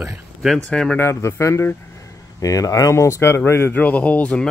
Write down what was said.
Dents hammered out of the fender, and I almost got it ready to drill the holes and mount.